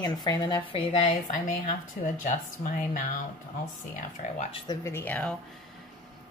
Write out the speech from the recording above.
In frame enough for you guys. I may have to adjust my mount. I'll see after I watch the video.